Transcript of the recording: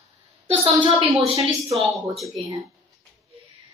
तो समझो आप इमोशनली स्ट्रांग हो चुके हैं।